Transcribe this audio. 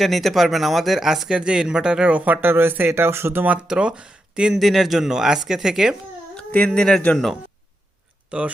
নিতে পারবেন। আমাদের আজকের যে ইনভার্টারের অফারটা রয়েছে এটাও শুধুমাত্র 3 দিনের জন্য, আজকে থেকে 3 দিনের জন্য। তো।